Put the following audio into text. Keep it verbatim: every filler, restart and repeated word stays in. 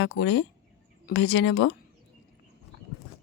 করে ভেজে নেব।